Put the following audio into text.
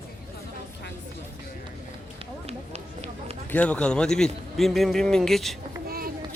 Gel bakalım hadi bin. Bin bin bin bin geç.